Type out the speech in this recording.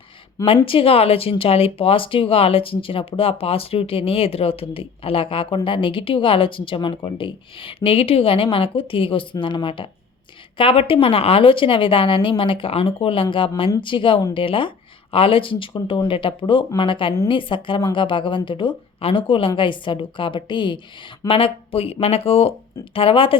మంచిగా ఆలోచించాలి. పాజిటివ్గా ఆలోచించినప్పుడు ఆ పాజిటివిటీని ఎదురవుతుంది. అలా కాకుండా నెగిటివ్గా ఆలోచించామనుకోండి, నెగిటివ్గానే మనకు తిరిగి వస్తుందన్నమాట. కాబట్టి మన ఆలోచన విధానాన్ని మనకు అనుకూలంగా మంచిగా ఉండేలా ఆలోచించుకుంటూ ఉండేటప్పుడు మనకు అన్నీ సక్రమంగా భగవంతుడు అనుకూలంగా ఇస్తాడు. కాబట్టి మనకు తర్వాత.